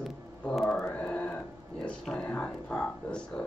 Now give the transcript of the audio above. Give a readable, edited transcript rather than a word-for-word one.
The bar at? Yes, Planet HuniePop. Let's go.